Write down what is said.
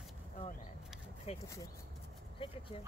Oh nee, gekketje. Gekketje.